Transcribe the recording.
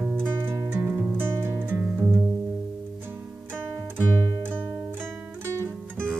(no speech)